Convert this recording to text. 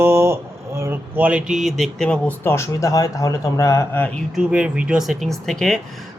Quality দেখতে বা বুঝতে অসুবিধা হয়, তাহলে তোমরা ইউটিউবের ভিডিও সেটিংস থেকে।